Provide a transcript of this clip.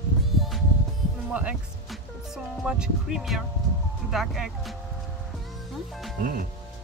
Normal eggs. It's so much creamier, the duck egg.